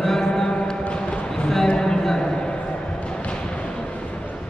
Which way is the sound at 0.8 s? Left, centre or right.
Left.